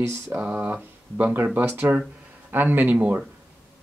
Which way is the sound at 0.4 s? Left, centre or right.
Right.